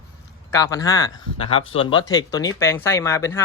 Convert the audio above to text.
9,500นะครับ ส่วนบอสเทคตัวนี้แปลงไส้มาเป็น